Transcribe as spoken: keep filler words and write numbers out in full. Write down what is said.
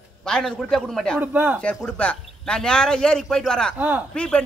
வாங்கிட்டு வந்து கொடுப்பே கொடுக்க மாட்டேன்? கொடுப்பேன். சரி கொடுப்பேன். நான் நேரா ஏரிக்கு போயிட்டு வரேன். பீ.